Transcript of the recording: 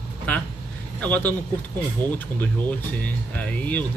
Tá? Agora tô no curto com volt, com 2 volts. Aí eu